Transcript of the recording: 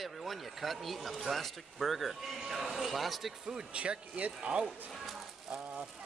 Everyone, you caught me eating a plastic burger. Plastic food, check it out.